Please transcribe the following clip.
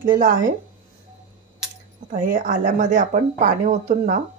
घेतलेलं आहे. आता हे आल्यामध्ये आपण पाणी ओतून ना.